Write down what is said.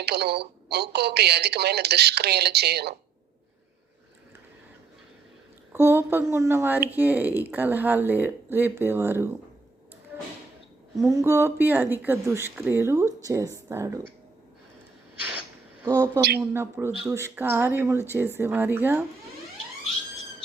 రేపును, ముక్కోపి అధికమైన దుష్క్రియలు చేయును. కోపంగా ఉన్న వారికే ఈ కలహాలు రేపేవారు. ముంగోపి అధిక దుష్క్రియలు చేస్తాడు. కోపం ఉన్నప్పుడు దుష్కార్యములు చేసేవారిగా.